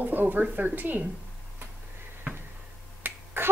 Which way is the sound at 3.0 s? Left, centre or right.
Right.